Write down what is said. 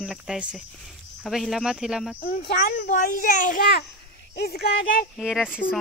लगता है इसे। अबे हिला मत, हिला मत, इंसान बोल जाएगा इसका। अगर ये रहा।